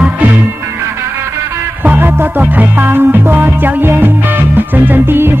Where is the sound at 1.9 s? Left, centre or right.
Right.